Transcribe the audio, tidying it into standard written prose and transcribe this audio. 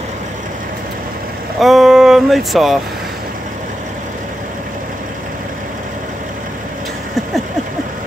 O, no i co?